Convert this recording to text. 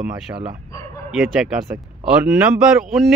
माशाल्लाह, ये चेक कर सकते। और नंबर 19।